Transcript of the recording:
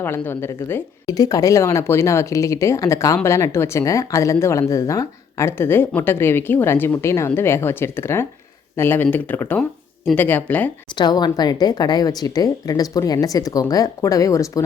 வளர்ந்து வந்திருக்குது. இது கடையில் வாங்கின புதினாவை கிள்ளிக்கிட்டு அந்த காம்பெல்லாம் நட்டு வச்சேங்க, அதுலேருந்து வளர்ந்தது தான். அடுத்தது முட்டை கிரேவிக்கு ஒரு 5 முட்டையை நான் வந்து வேக வச்சு எடுத்துக்கிறேன். நல்லா வெந்துக்கிட்டு இருக்கட்டும். இந்த கேப்பில் ஸ்டவ் ஆன் பண்ணிவிட்டு கடாயை வச்சுக்கிட்டு 2 ஸ்பூன் எண்ணெய் சேர்த்துக்கோங்க. கூடவே 1 ஸ்பூன்.